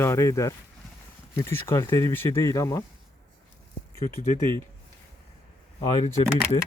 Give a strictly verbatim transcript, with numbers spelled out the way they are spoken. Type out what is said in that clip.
İdare eder. Müthiş kaliteli bir şey değil ama kötü de değil. Ayrıca bir de.